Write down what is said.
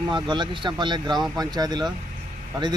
మా గొల్లకిష్టంపల్లి గ్రామ పంచాయతీలో పరిధి.